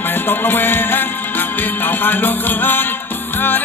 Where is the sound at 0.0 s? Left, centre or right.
Left.